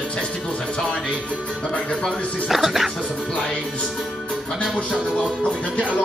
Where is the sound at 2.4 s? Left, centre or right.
Centre.